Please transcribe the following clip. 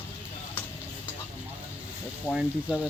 Point হিসাবে।